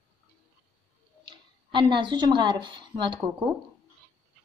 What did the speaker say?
عندنا زوج مغارف noix de coco.